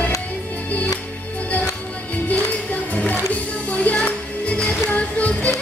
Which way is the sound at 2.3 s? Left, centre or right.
Left.